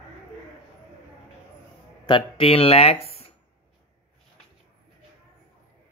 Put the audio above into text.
13 lakhs.